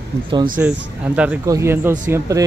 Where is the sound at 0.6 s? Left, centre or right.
Centre.